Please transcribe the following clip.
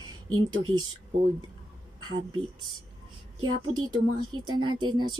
Into his old habits. Kaya po dito makikita natin na si